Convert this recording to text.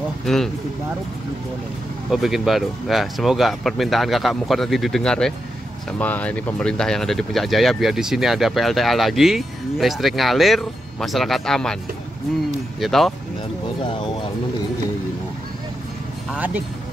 Bikin baru boleh. Oh, bikin baru. Nah, semoga permintaan kakak Mukor nanti didengar ya sama ini pemerintah yang ada di Puncak Jaya, biar di sini ada PLTA lagi, listrik ngalir, masyarakat aman. Ya toh? Adik.